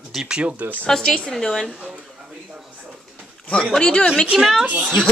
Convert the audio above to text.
Depeeled this. How's Jason doing? What are you doing, Mickey Mouse?